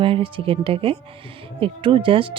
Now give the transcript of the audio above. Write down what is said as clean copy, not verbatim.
এবার চিকেনটাকে একটু জাস্ট।